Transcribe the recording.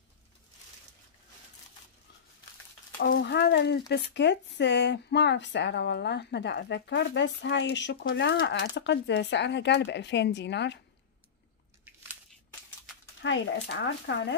وهذا البسكت ما اعرف سعره والله، ما دا اتذكر، بس هاي الشوكولا أعتقد سعرها قال ب2000 دينار. هاي الأسعار كانت.